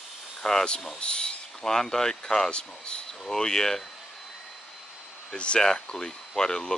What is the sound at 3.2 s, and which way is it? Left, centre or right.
Speech, centre.